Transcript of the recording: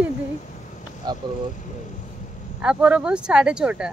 ଆପର ବସ୍ 6:30।